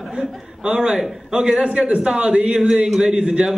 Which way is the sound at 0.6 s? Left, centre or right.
Right.